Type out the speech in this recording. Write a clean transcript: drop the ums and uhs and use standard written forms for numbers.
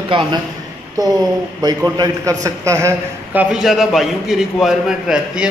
काम है तो भाई कॉन्टैक्ट कर सकता है। काफ़ी ज़्यादा भाइयों की रिक्वायरमेंट रहती है।